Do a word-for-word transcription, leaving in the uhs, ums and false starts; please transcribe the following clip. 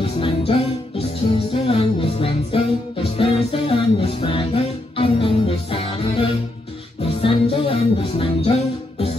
There's Monday, there's Tuesday, and there's Wednesday, there's Thursday, and there's Friday, and then there's Saturday. There's Sunday and there's Monday, there's